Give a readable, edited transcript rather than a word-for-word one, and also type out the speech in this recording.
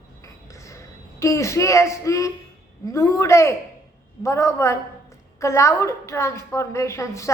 TCSनी नुडे बरोबर क्लाउड ट्रान्सफॉर्मेशनसाठी.